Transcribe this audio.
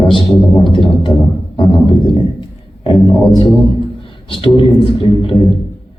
ಆಶೀರ್ವಾದ ಮಾಡ್ತೀರಾ ಅಂತ ನಾನು ನಂಬಿದ್ದೀನಿ. And also story and screenplay.